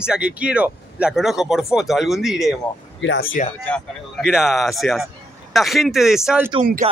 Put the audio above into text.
Que quiero, la conozco por foto, algún día iremos. Gracias. Gracias. La gente de Salto, un